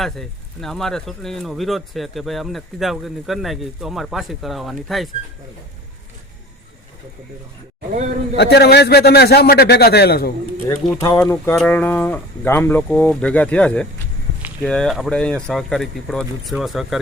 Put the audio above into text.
છે અને અમારે ચૂંટણીનો વિરોધ છે કે ભાઈ, અમને કીધા વગરની કરી નાખી તો અમારે પાછી કરાવવાની થાય છે. અત્યારે મહેશભાઈ, તમે શા માટે ભેગા થયેલા છો? ભેગું થવાનું કારણ ગામ લોકો ભેગા થયા છે કે આપણે અહીંયા સહકારી પીપળવા દૂધ સેવા સહકારી.